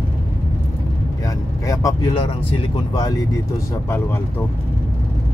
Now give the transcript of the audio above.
Yan, kaya popular ang Silicon Valley dito sa Palo Alto.